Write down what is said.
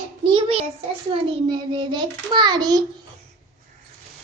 ನೀವು SS ಮನಿ like ಮಾಡಿ.